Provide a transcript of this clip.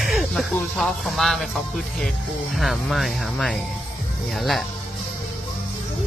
แล้วกูชอบเขามากเลยเขาคือ taste กู หาใหม่หาใหม่อย่างนี้แหละ